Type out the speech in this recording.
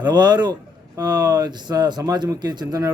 ಹಲವಾರು ಸಮಾಜಮುಖಿ ಚಿಂತನೆ.